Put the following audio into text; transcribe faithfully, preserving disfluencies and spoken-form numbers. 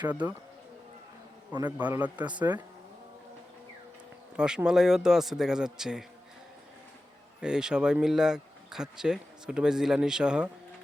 সুস্বাদু, অনেক ভালো লাগতেছে। রসমালাইও তো আছে দেখা যাচ্ছে। এই সবাই মিল্লা খাচ্ছে, ছোট ভাই জিলানি সহ।